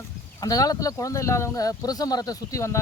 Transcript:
அந்த காலத்தில் குழந்தை இல்லாதவங்க புரச மரத்தை சுற்றி வந்தாங்க.